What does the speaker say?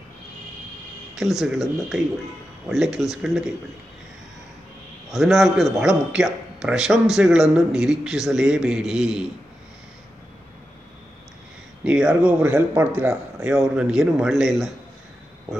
ಕೆಲಸಗಳನ್ನು ಕೈಗೊಳ್ಳಿ, ಒಳ್ಳೆ ಕೆಲಸಗಳನ್ನ ಕೈಗೊಳ್ಳಿ. 14ನೇದು ಬಹಳ ಮುಖ್ಯ, ಪ್ರಶಂಸೆಗಳನ್ನು ನಿರೀಕ್ಷಿಸಲೇಬೇಡಿ. ನೀವು ಯಾರಿಗೋ ಒಬ್ರು ಹೆಲ್ಪ್ ಮಾಡ್ತೀರಾ, ಅಯ್ಯೋ ಅವ್ರು ನನಗೇನು ಮಾಡಲೇ ಇಲ್ಲ.